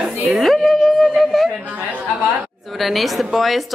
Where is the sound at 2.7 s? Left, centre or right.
Centre.